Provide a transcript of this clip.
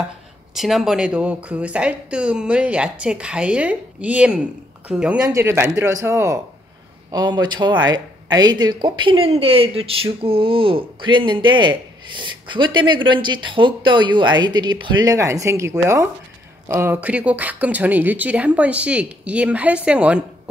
지난번에도 그 쌀뜨물, 야채, 과일, EM 그 영양제를 만들어서 뭐 저 아이들 꽃 피는 데도 주고 그랬는데 그것 때문에 그런지 더욱더 이 아이들이 벌레가 안 생기고요. 그리고 가끔 저는 일주일에 한 번씩 EM 활생.